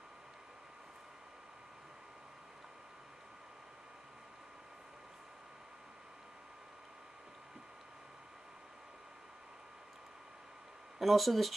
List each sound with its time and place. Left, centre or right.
11.0 s speech: centre